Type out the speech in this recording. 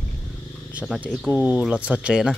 Sao nó chỉ cô lọt sao chế nè.